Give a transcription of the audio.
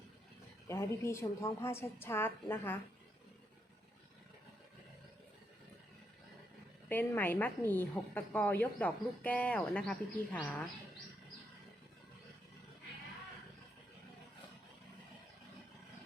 เดี๋ยวให้พี่ๆชมท้องผ้าชัดๆนะคะ เป็นไหมมัดหมี่6ตะกอยกดอกลูกแก้วนะคะพี่ๆขา